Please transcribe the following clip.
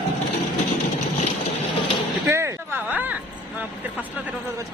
బావా, ఫస్ట్ లో తిరుపతికి వచ్చి.